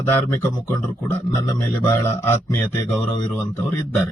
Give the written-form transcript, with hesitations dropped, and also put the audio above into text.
ಧಾರ್ಮಿಕ ಮುಖಂಡರು ಕೂಡ ನನ್ನ ಮೇಲೆ ಬಹಳ ಆತ್ಮೀಯತೆ, ಗೌರವ ಇರುವಂತವರು ಇದ್ದಾರೆ.